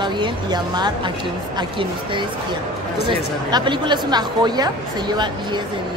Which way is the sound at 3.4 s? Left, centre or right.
Centre.